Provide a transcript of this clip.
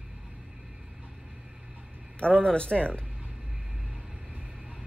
I don't understand.